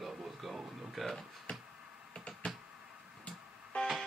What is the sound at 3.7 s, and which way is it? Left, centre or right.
Music, left.